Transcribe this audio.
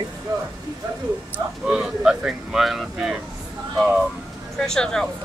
Well, I think mine would be Pressure drop.